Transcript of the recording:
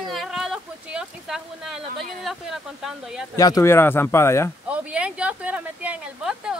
Agarrado los cuchillos, quizás una de las dos, yo ni la estuviera contando ya. Ya estuviera zampada ya. O bien yo estuviera metida en el bote.